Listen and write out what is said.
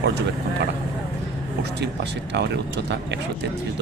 পর্যবেক্ষণ করা হয়। পশ্চিম পাশের টাওয়ারের উচ্চতা 133।